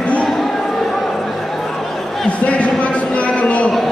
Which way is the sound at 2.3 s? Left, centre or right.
Left.